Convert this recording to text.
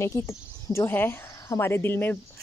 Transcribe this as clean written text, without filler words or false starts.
की जो है हमारे दिल में।